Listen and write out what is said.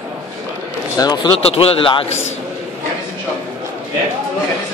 يعني المفروض التطويلة دي العكس. إيه؟